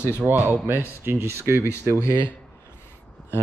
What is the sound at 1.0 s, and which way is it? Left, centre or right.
Speech, right.